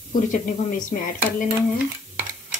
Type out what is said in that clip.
पूरी चटनी को हमें इसमें ऐड कर लेना है।